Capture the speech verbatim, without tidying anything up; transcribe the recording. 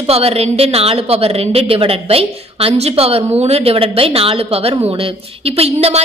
Power ரெண்டு நாலு power ரெண்டு டிவைடட் பை அஞ்சு பவர் மூணு டிவைடட் பை நாலு பவர் மூணு. இப்போ இந்த மாதிரி.